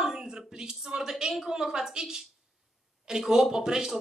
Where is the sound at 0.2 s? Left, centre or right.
Centre.